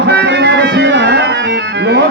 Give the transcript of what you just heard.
పరిణామశీల.